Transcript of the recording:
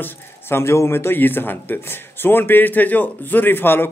سمجھووُ مےٚ تۄہہِ ییٖژاہن۔ تہٕ سون پیج تھٲیزیو ضروٗری فالو۔